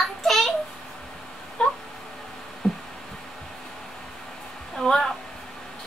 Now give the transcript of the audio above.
Something? Well.